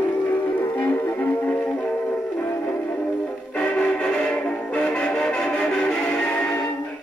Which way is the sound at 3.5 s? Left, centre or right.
Left.